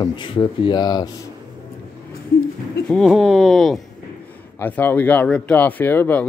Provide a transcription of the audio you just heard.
Some trippy ass. Ooh, I thought we got ripped off here, but